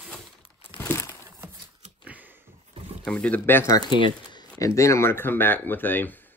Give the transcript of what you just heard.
I'm going to do the best I can, and then I'm going to come back with a